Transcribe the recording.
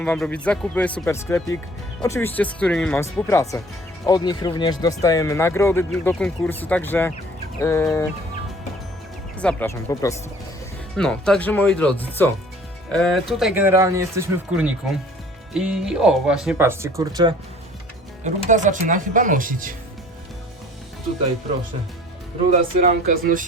Wam robić zakupy, super sklepik, oczywiście z którymi mam współpracę. Od nich również dostajemy nagrody do konkursu, także zapraszam po prostu. No, także moi drodzy, co? Tutaj generalnie jesteśmy w kurniku i o, właśnie, patrzcie, kurczę, Ruda zaczyna chyba nosić. Tutaj proszę. Ruda syranka znosi.